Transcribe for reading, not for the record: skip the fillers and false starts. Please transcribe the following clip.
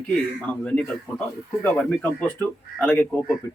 మనం ఇవన్నీ కలుపుకుంటాం. ఎక్కువగా వర్మి కంపోస్టు అలాగే కోకోపిట్.